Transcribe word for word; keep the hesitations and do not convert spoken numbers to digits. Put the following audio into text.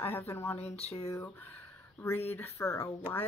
I have been wanting to read for a while.